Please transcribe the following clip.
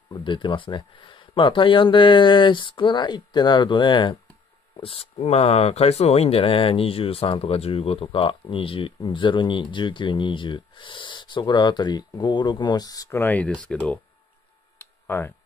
出てますね。まあ、大安で少ないってなるとね、まあ、回数多いんでね、23とか15とか、20、02、19、20、そこらあたり、56も少ないですけど、はい。